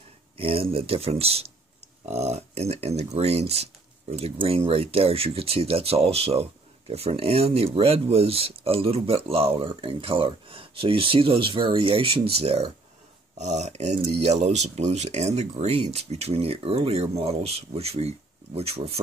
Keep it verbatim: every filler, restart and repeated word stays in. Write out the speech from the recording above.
And the difference uh, in, in the greens, or the green right there, as you can see, that's also different. And the red was a little bit louder in color. So you see those variations there uh, in the yellows, the blues, and the greens between the earlier models, which we which were